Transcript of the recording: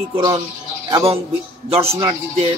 করণ এবং দর্শনার্থীদের।